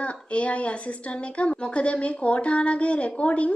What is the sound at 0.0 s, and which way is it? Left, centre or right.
A woman's voice, left.